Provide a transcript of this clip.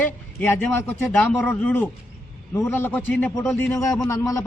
ఈ అజ్జమాకి వచ్చే డాంబర్ రోడ్ చూడు. నువ్వు ఊర్లలోకి వచ్చి ఇన్ని ఫోటోలు తీనగా మొన్న హనుమల్ల.